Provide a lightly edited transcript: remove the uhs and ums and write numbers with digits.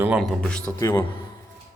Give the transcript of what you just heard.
Лампа без штатива.